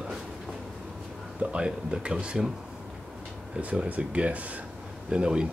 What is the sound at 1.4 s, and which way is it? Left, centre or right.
Speech, right.